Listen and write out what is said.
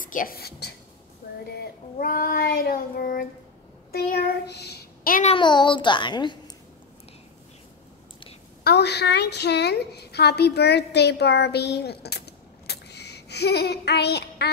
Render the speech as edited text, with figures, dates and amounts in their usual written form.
Gift. Put it right over there, and I'm all done. Oh, hi, Ken. Happy birthday, Barbie. I